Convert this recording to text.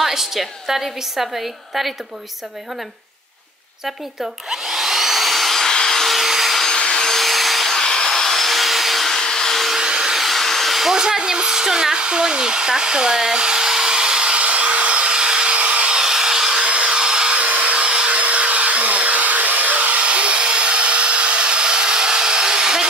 A ještě, tady vysavej, tady to povysavej, honem. Zapni to. Pořádně musíš to naklonit, takhle. No.